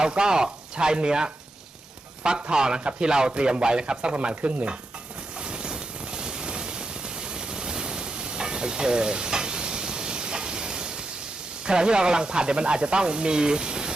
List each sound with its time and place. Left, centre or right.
0.0 s speech: centre
5.4 s vehicle: right
11.6 s speech: right